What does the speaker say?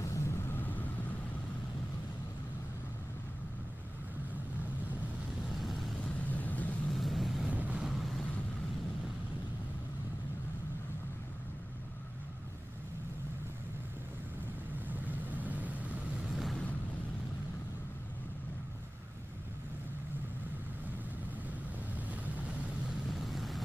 (no speech)